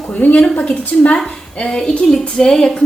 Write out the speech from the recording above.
Koyun. Yarım paket için ben 2 litreye yakın.